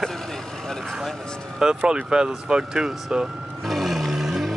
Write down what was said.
At its finest. That's probably fast as fuck too, so.